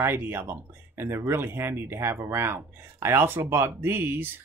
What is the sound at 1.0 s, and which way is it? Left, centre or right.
Speech, right.